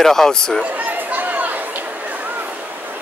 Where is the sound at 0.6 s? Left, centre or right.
Right.